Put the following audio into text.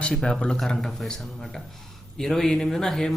పేపర్లో current affairs అనమాట. 28న హేమ.